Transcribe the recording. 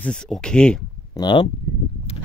Ist okay. Na?